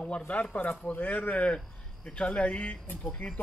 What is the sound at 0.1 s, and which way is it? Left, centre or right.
Speech, left.